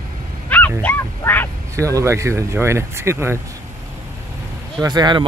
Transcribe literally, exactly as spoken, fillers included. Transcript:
She don't look like she's enjoying it too much. You wanna say hi to Mom?